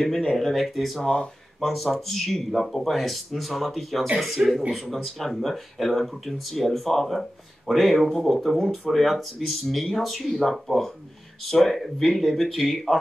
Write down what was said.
Eliminere vekk det, så har man satt skylapper på hesten sånn at ikke han skal se noe som kan skremme, eller en potensiell fare. Og det er jo på godt og vondt, for det at hvis vi har skylapper, så vil det bety at